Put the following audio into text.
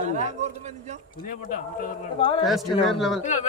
Taste வேற level.